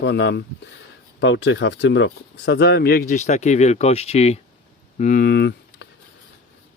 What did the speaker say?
Nam pałczycha w tym roku. Wsadzałem je gdzieś takiej wielkości.